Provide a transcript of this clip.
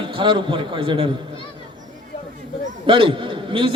খাড়ার উপরে কয় যেটা। রেডি? মিউজিক।